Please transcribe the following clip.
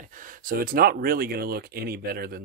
So it's not really going to look any better than